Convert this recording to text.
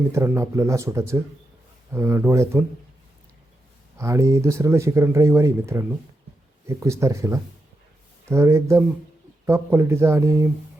मित्रांनो आपलं लासोटाचं डोळ्यातून. आणि दुसरं लसीकरण रविवारी मित्रांनो 21 तारखेला. तर एकदम टॉप क्वालिटीचा आणि.